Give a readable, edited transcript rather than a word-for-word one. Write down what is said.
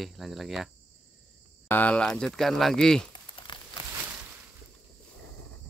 Lanjut lagi ya. Lanjutkan lagi.